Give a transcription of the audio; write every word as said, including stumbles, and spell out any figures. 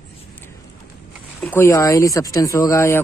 कोई oily substance होगा या।